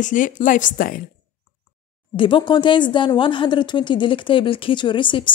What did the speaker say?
Lifestyle. The book contains than 120 delectable keto recipes.